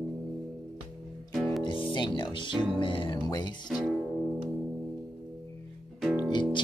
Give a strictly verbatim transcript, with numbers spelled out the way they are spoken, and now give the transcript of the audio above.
This ain't no human waste. You